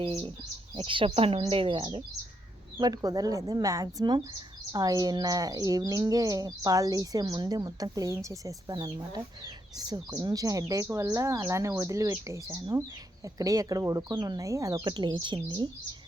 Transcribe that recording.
Extra పని ఉండేది కాదు. బట్ కుదరలేదు. మ్యాక్సిమం ఈవినింగే పాలు తీసే ముందే మొత్తం క్లీన్ చేసేస్తాను అనమాట. సో కొంచెం హెడేక్ వల్ల అలానే వదిలిపెట్టేశాను. ఎక్కడే ఎక్కడ పడుకొని ఉన్నాయి, అదొకటి లేచింది.